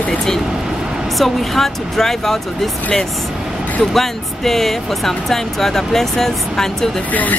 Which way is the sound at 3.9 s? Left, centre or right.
Centre.